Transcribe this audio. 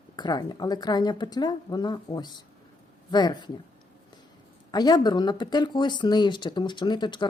Крайня. Але крайня петля, вона ось, верхня. А я беру на петельку ось нижче, тому що ниточка.